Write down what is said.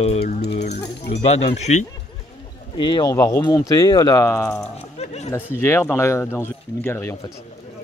Le bas d'un puits et on va remonter la civière dans une galerie en fait.